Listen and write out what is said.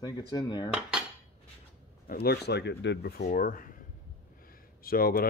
I think it's in there. It looks like it did before. So, but I